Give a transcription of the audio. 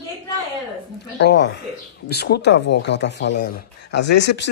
Pra elas, não foi Ó, escuta a avó o que ela tá falando. Às vezes você precisa.